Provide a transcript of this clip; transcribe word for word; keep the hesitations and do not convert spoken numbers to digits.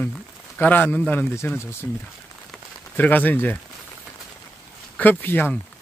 가라앉는다는데 저는 좋습니다. 들어가서 이제 커피향.